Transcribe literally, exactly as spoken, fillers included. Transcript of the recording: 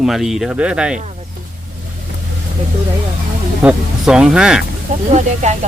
มารีนะครับเด้อได้ หกสองห้า ตัวเดียวกันกับ